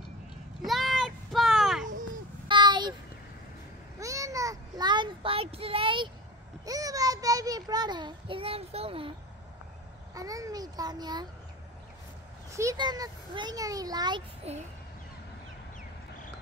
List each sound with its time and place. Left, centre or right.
0.7 s a sound: centre
2.4 s a sound: centre
4.0 s child singing: centre
6.6 s a child's voice: centre
10.1 s a child's voice: centre
12.4 s a child's voice: centre